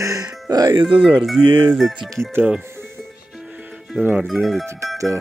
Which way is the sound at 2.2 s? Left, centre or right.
Centre.